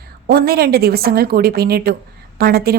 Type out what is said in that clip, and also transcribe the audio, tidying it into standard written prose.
1-2 ദിവസങ്ങൾ കൂടി പിന്നിട്ടു. പണത്തിന്.